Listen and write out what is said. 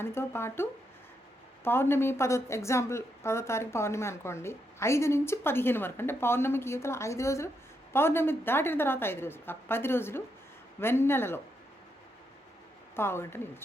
దానితో పాటు పౌర్ణమి ఎగ్జాంపుల్ 10వ తారీఖు పౌర్ణమి అనుకోండి, 5 నుంచి 15 వరకు, అంటే పౌర్ణమికి యువతల 5 రోజులు, పౌర్ణమి దాటిన తర్వాత 5 రోజులు, ఆ 10 రోజులు వెన్నెలలో పావు గంట నిల్చో.